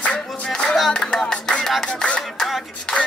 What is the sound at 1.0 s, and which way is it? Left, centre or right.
Music, centre.